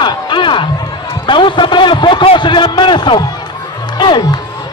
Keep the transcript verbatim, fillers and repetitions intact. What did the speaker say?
Ah, me wusa bɛyɛ focus deɛ mmene so. Hey.